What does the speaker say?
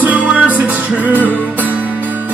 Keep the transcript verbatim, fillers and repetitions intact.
Worse, it's true.